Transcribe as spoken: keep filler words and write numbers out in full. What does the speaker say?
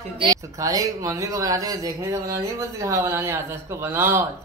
तो खाली मम्मी को बनाते हुए देखने से बना नहीं बोलते हाँ बनाने आता है, इसको बनाओ।